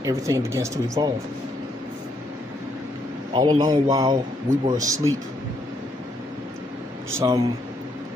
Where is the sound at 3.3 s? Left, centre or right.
Centre.